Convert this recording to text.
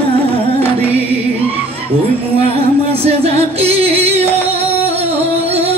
ঐ মোৱা মাছে জাকি।